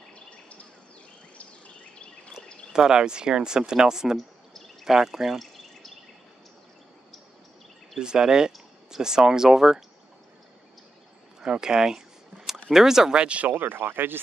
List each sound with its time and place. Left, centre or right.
0.1 s bird: left
1.4 s a sound: left
2.7 s speech: centre
8.0 s speech: centre
11.4 s speech: centre
13.2 s speech: right
13.5 s speech: right